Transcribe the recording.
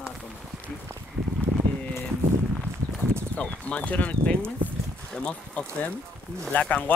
So Magellanic penguins, the most of them black and white.